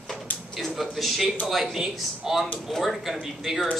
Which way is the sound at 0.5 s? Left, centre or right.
Centre.